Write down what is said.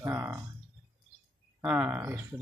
हाँ।